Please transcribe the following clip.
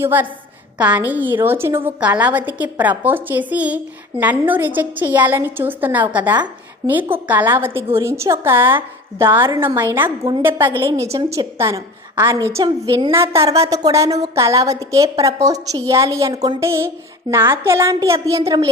Yours. కానీ ఈరోజు నువ్వు కళావతికి ప్రపోజ్ చేసి నన్ను రిజెక్ట్ చేయాలని చూస్తున్నావు కదా. నీకు కళావతి గురించి ఒక దారుణమైన గుండె పగిలే నిజం చెప్తాను. ఆ నిజం విన్న తర్వాత కూడా నువ్వు కళావతికే ప్రపోజ్ చెయ్యాలి అనుకుంటే నాకెలాంటి అభ్యంతరం.